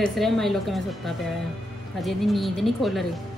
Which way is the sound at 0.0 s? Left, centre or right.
Centre.